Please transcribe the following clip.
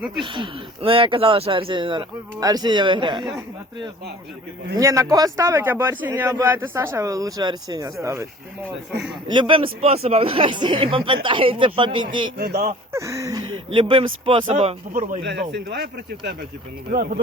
Ну я казала, що Арсеній виграє. Ні, на кого ставить, або Арсеній, або это Саша, лучше Арсенія ставить. Любым способом Арсений попытается победить. Ну да. Любым способом. Попробуй. Блядь, Арсень, давай я проти тебе, типу, ну, Давай.